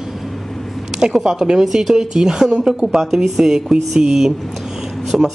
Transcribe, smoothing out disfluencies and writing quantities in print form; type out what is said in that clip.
Ecco fatto, abbiamo inserito le tila, non preoccupatevi se qui si